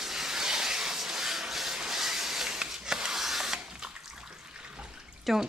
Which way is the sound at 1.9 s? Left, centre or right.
Centre.